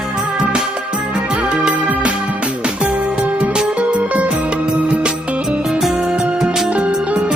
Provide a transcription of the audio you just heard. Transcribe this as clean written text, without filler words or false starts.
(no speech)